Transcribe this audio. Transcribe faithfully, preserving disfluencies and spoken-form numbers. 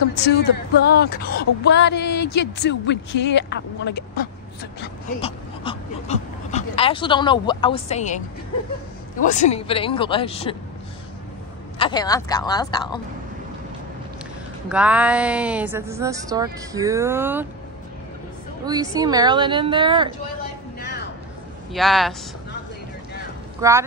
Welcome to the vlog. What are you doing here? I wanna get. I actually don't know what I was saying. It wasn't even English. Okay, let's go. Let's go. Guys, isn't the store cute? Oh, you see Marilyn in there? Enjoy life now. Yes. Not later, now. Gratitude.